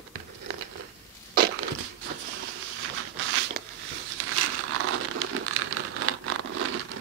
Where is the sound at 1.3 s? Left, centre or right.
Right.